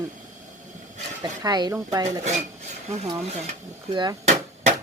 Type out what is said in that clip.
ตะไคร้ลงไปแล้วก็หัวหอมค่ะมะเขือ